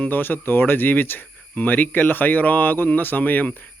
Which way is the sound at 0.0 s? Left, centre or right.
Left.